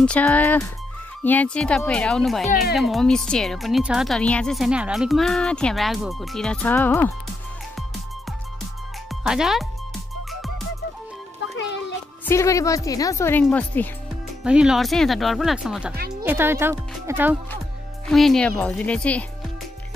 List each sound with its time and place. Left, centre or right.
0.0 s speech: centre
9.1 s speech: centre
12.3 s speech: centre
15.9 s speech: right
16.3 s speech: centre